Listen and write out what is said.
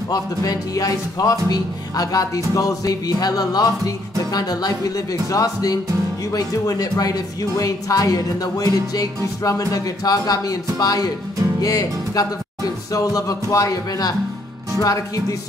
Off the venti iced coffee. I got these goals, they be hella lofty. The kind of life we live exhausting. You ain't doing it right if you ain't tired. And the way that Jake be strumming the guitar got me inspired. Yeah, got the fucking soul of a choir, and I try to keep these